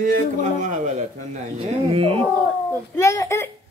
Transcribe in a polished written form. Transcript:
Kama bala tõnd na n yẽ.